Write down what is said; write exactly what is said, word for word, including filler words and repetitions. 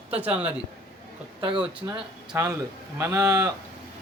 కొత్త ఛానల్ అది, కొత్తగా వచ్చిన ఛానల్ మన.